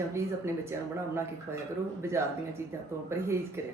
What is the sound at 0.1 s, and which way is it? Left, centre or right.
Speech, centre.